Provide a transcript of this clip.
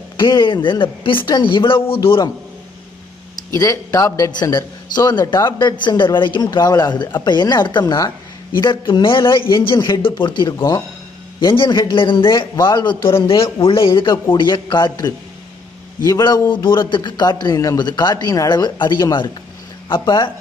கீழே இருந்து இந்த பிஸ்டன் இவ்வளவு தூரம், இது top dead centre. So அந்த top dead centre வரைக்கும் ட்ராவல் ஆகுது. அப்போ என்ன அர்த்தம்னா, இதற்கு மேலே என்ஜின் ஹெட்டு பொருத்திருக்கும். என்ஜின் ஹெட்லேருந்து வால்வு திறந்து உள்ளே இழுக்கக்கூடிய காற்று இவ்வளவு தூரத்துக்கு காற்று நிரம்புது. காற்றின் அளவு அதிகமாக இருக்குது. அப்போ